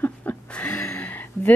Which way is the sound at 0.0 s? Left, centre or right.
Left.